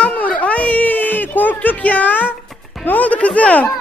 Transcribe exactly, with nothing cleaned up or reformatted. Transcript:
Yağmur, ay korktuk ya. Ne oldu kızım?